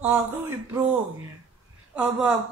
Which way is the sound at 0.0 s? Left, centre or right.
Centre.